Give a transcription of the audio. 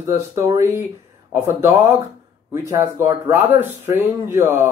The story of a dog which has got rather strange